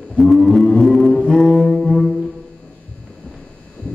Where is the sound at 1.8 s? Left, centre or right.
Centre.